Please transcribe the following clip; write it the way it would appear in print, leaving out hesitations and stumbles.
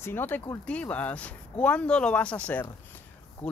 Si no te cultivas, ¿cuándo lo vas a hacer?